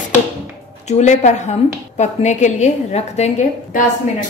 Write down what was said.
तो चूल्हे पर हम पकने के लिए रख देंगे 10 मिनट।